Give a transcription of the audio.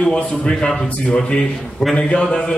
Wants to break up with you, okay? When a girl doesn't